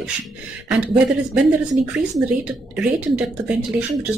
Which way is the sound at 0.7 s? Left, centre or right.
Centre.